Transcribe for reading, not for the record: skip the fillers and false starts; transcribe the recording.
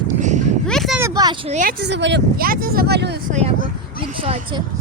Ви це не бачили, я це замалюю в своєму віншоті.